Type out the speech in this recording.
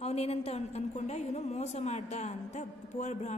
ಅವನೇನಂತ ಅಂದ್ಕೊಂಡ, ಇವನು ಮೋಸ ಮಾಡ್ದ ಅಂತ ಪುವರ್.